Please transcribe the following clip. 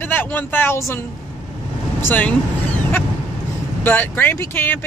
To that 1,000 soon. But Grampy Campy.